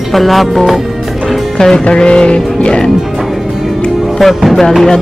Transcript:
Palabok, kare-kare, yan. Pork belly.